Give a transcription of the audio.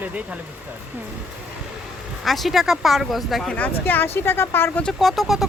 দিই তাহলে বুঝতে পারবেন। 80 টাকা পার গজ। দেখেন আজকে 80 টাকা পার গজে কত কত।